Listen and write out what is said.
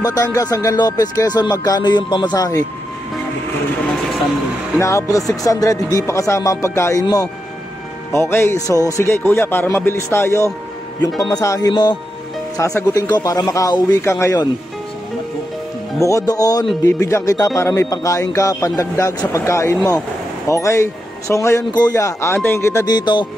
Batangas hanggang Lopez, Quezon, magkano yung pamasahe? Abot ko rin po ng 600. Inaabot sa 600, hindi pa kasama ang pagkain mo. Okay, so sige kuya, para mabilis tayo, yung pamasahe mo, sasagutin ko para makauwi ka ngayon. Salamat po. Bukod doon, bibigyan kita para may pangkain ka, pandagdag sa pagkain mo. Okay? So ngayon kuya, aantayin kita dito.